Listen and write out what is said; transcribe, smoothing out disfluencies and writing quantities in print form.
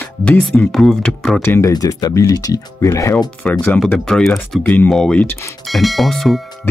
This improved protein digestibility will help, for example, the broilers to gain more weight, and also